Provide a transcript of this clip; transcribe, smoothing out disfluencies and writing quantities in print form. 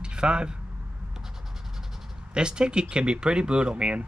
5. This ticket can be pretty brutal, man.